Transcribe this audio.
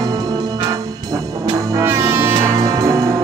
(no speech)